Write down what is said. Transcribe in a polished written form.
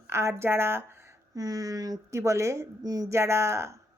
আর যারা কী বলে, যারা।